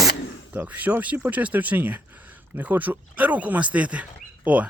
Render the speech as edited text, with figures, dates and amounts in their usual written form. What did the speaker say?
Так, все, всі почистив чи ні? Не хочу руку мастити. О,